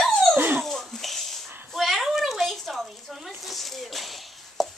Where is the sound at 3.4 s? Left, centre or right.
Centre.